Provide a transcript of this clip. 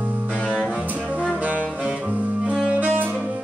(no speech)